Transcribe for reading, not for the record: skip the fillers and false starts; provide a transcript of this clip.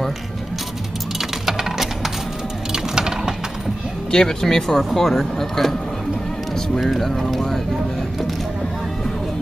Gave it to me for a quarter. Okay. That's weird. I don't know why it did that.